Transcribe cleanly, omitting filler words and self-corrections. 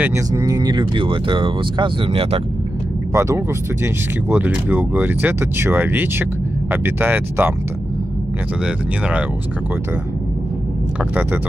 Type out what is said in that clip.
Я не любил это высказывание. У меня так подруга в студенческие годы любила говорить: этот человечек обитает там-то. Мне тогда это не нравилось, как-то от этого.